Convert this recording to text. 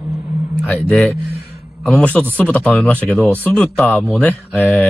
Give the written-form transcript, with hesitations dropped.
はい。で、もう一つ酢豚頼みましたけど、酢豚もね、